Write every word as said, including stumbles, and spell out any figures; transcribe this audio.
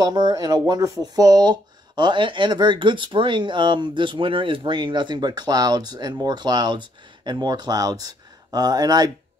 Summer and a wonderful fall, uh, and, and a very good spring. Um, this winter is bringing nothing but clouds and more clouds and more clouds. Uh, and I